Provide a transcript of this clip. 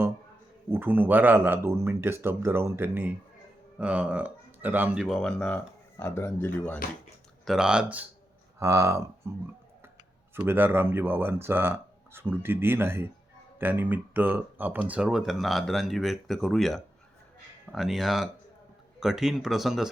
उठून उभा राहिला. 2 मिनिटे स्तब्ध राहून त्यांनी रामजी बाबांना आदरांजली वाहिली. तर आज हा सुभेदार रामजी बाबांचा स्मृती दिन आहे. त्यानिमित्त आपण सर्व त्यांना आदरांजली व्यक्त करूया आणि ह्या कठीण प्रसंग.